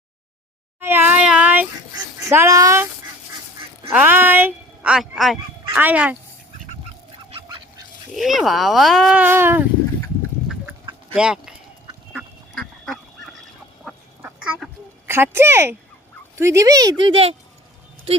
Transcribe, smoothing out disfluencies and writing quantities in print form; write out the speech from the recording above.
আয় আয় আয়, দাঁড়া, আয় আয় আয় আয় আয়। এ বাবা, দেখ খাচ্ছে। তুই দিবি? তুই দে, তুই।